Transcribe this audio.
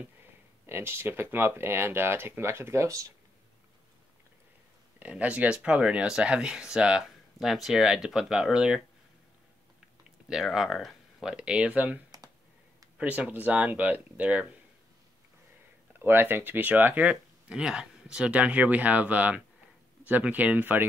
And she's going to pick them up and take them back to the ghost. And as you guys probably already noticed, I have these lamps here. I did point them out earlier. There are, what, 8 of them? Pretty simple design, but they're what I think to be show accurate. And yeah, so down here we have Zeb and Kanan fighting.